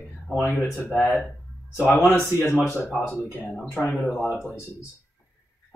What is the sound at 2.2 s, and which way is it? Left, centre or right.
Speech, left.